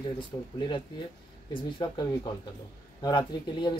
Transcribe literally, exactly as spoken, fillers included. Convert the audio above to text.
Store खुली रहती है। इस बीच में आप कभी भी कॉल कर लो। नवरात्रि के लिए अभी।